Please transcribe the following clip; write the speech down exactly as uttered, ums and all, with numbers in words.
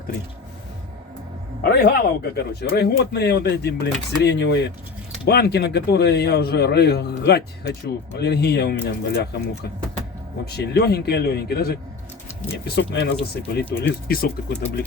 Три. Рыгаловка, короче. Рыготные вот эти, блин, сиреневые банки, на которые я уже рыгать хочу. Аллергия у меня, бляха-муха. Вообще легенькая-легенькая. Даже, не, песок, наверное, засыпали. То ли песок какой-то.